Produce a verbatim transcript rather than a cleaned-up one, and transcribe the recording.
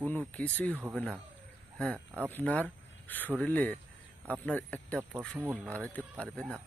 কোনো কিছুই হবে না। হ্যাঁ, আপনার শরীরে আপনার একটা পশমও নড়াইতে পারবে না।